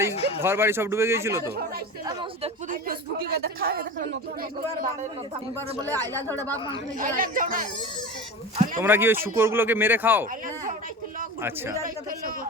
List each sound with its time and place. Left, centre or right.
0.0 s speech: centre
2.8 s a woman's voice: right
6.1 s speech: centre
7.0 s speech: right
8.8 s speech: centre